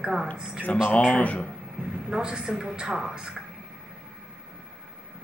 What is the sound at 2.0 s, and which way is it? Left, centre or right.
A woman's voice, centre.